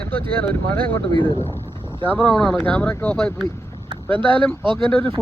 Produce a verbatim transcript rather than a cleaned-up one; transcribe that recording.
എന്തോ ചെയ്യാൻ, ഒരു മഴ അങ്ങോട്ട് പെയ്തത്. ക്യാമറ ഓണാണോ? ക്യാമറ ഒക്കെ ഓഫായി പോയി. അപ്പൊ എന്തായാലും ഓക്കെ, എന്റെ ഒരു.